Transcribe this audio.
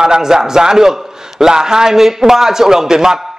Đang giảm giá được là 23 triệu đồng tiền mặt.